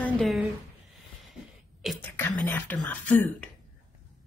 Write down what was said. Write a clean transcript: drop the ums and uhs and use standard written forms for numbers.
Wonder if they're coming after my food.